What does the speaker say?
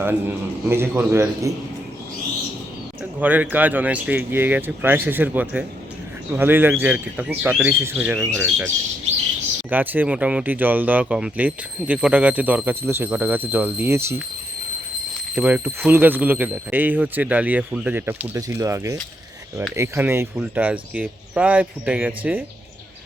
মেঝে করবে আর কি। ঘরের কাজ অনেকটা এগিয়ে গেছে, প্রায় শেষের পথে। ভালোই লাগছে আর কি, তা খুব তাড়াতাড়ি শেষ হয়ে যাবে ঘরের কাজ। গাছে মোটামুটি জল দেওয়া কমপ্লিট, যে কটা গাছে দরকার ছিল সে কটা গাছে জল দিয়েছি। এবার একটু ফুল গাছগুলোকে দেখা। এই হচ্ছে ডালিয়া ফুলটা যেটা ফুটেছিল আগে, এবার এখানে এই ফুলটা আজকে প্রায় ফুটে গেছে।